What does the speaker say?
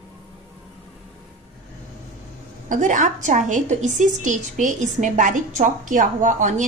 अगर आप चाहे तो इसी स्टेज पे इसमें बारीक चॉप किया हुआ ऑनियन।